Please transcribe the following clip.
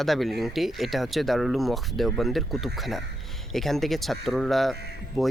সাদা বিল্ডিংটি, এটা হচ্ছে দারুল উলুম ওয়াকফ দেওবন্দের কুতুবখানা। এখান থেকে ছাত্ররা বই